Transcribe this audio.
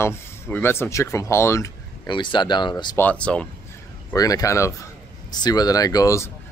We met some chick from Holland and we sat down at a spot, so we're gonna kind of see where the night goes.